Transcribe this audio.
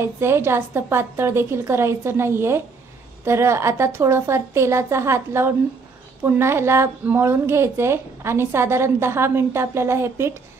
जास्त पातळ देखील करायचं नाहीये. तर आता थोडंफार तेलाचा हात लावून पुन्हा ह्याला मळून घ्यायचे आणि साधारण 10 मिनिटं आपल्याला हे पीठ.